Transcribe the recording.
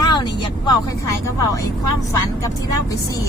าวนี่อยากเว้าคล้ายๆกับเว้าไอ้ความฝันกับที่เล่าไปซี่